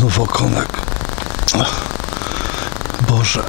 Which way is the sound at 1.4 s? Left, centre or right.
Centre.